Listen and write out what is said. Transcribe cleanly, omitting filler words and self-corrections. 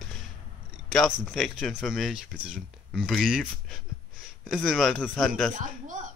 Gab es ein Päckchen für mich, beziehungsweise einen Brief. Ist immer interessant, dass.